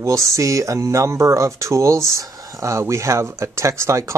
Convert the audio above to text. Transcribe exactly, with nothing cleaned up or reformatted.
We'll see a number of tools. Uh, we have a text icon.